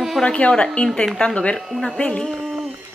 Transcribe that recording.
Por aquí ahora intentando ver una peli.